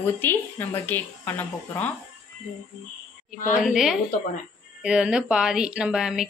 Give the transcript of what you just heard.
ஊற்றி நம்ம கேக் பண்ண போகிறோம். இப்போ வந்து ஊற்ற போகிறேன். இது வந்து பாதி நம்ம மிக்ஸ்.